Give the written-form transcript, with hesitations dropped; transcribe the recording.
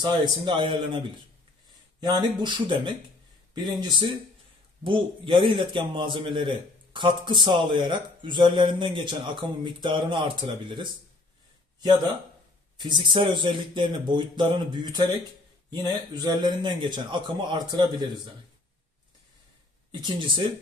Sayesinde ayarlanabilir. Yani bu şu demek. Birincisi, bu yarı iletken malzemelere katkı sağlayarak üzerlerinden geçen akımın miktarını artırabiliriz. Ya da fiziksel özelliklerini, boyutlarını büyüterek yine üzerlerinden geçen akımı artırabiliriz demek. İkincisi,